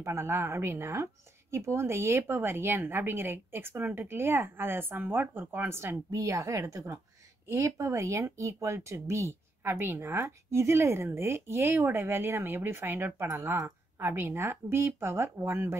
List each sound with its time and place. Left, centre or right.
0.0 s a woman's voice: right